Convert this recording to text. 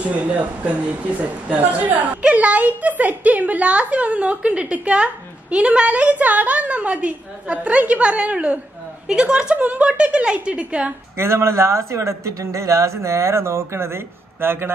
ഒക്കെ നീക്കി set. Light set ചെയ്യുമ്പോ ലാസ്റ്റ് വന്ന് നോക്കണ്ടിട്ടിക്ക, ഇനി മേലേക്ക് ചാടാന്നാ മതി, അത്ര എനിക്ക് പറയാനുള്ളൂ. എനിക്ക് കുറച്ച് മുമ്പോട്ടേക്ക് ലൈറ്റ് എടുക്ക. ഇത് നമ്മളെ ലാസ്റ്റ് ഇവിടെ എത്തിയിട്ടുണ്ട്. ലാസ്റ്റ് നേരെ നോക്കണത് ഇതാക്കണ.